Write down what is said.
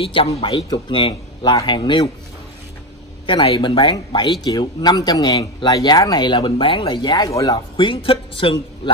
770 ngàn là hàng new. Cái này mình bán 7 triệu 500 ngàn, là giá này là mình bán là giá gọi là khuyến khích sơn.